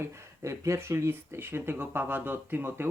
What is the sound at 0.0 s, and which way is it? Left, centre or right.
Speech, right.